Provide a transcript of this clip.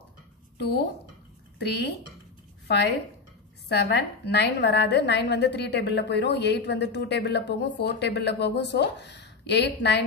2, 3, 5, 7, 9 வராது. 9 வந்து 3 டேபிளில் போயிடும். 8 வந்து 2 டேபிளில் போகும், 4 டேபிளில் போகும். ஸோ 8, 9.